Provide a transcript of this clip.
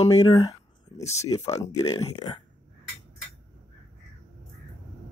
Millimeter. Let me see if I can get in here.